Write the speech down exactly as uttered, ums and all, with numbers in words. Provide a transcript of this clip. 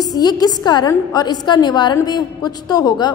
ये किस कारण और इसका निवारण भी कुछ तो होगा।